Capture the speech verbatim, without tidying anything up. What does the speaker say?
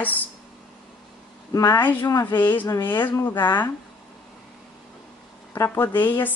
Mais de uma vez no mesmo lugar, pra poder ir